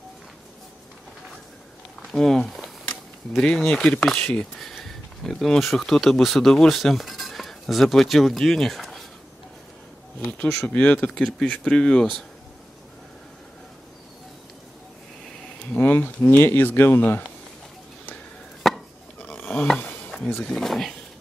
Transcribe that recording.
О, древние кирпичи. Я думаю, что кто-то бы с удовольствием заплатил денег за то, чтобы я этот кирпич привез. Он не из говна. Он из глины.